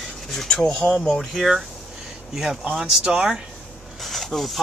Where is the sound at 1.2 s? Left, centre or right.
Centre.